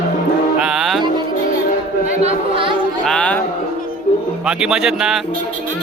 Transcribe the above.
हा हा, बाकी मजेत ना?